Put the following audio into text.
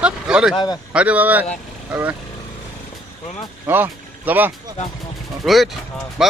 যাব দেই। ভাইটি, bye bye. Bye bye. অঁ, যাবা। ৰোহিত, বাই।